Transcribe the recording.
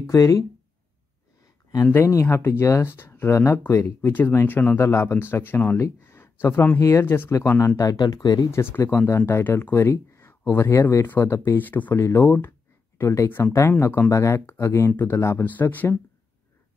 Query, and then you have to just run a query which is mentioned on the lab instruction only. So from here just click on untitled query, just click on the untitled query over here, wait for the page to fully load. It will take some time. Now come back again to the lab instruction.